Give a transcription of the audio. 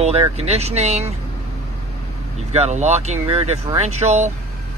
Air conditioning. You've got a locking rear differential.